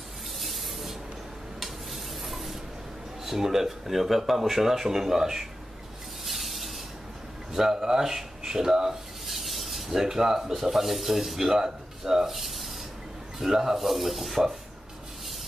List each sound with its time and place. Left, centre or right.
0.4 s spray: centre
1.6 s stir: centre
3.3 s speech: centre
6.2 s a sound: centre
7.5 s speech: centre
9.3 s a sound: centre
10.5 s speech: centre
12.3 s rub: centre
13.4 s speech: centre